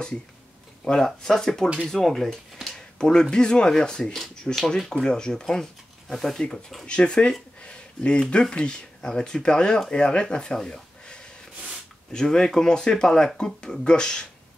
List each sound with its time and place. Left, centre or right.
0.8 s speech: centre